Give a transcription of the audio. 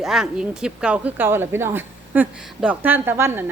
อ้างอิงคลิปเก่าคือเก่าแหละพี่น้อง ดอกท่านตะวันน่ะนะ